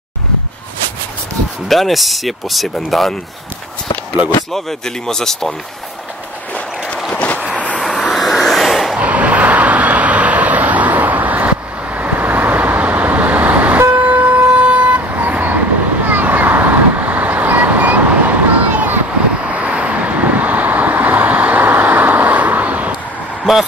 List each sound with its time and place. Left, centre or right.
1.7 s speech: centre
4.5 s speech: centre
8.1 s a sound: centre
8.9 s vehicle: right